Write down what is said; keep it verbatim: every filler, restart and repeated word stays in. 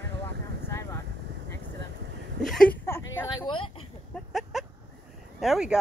Trying to walk on the sidewalk next to them. And you're like, what? There we go.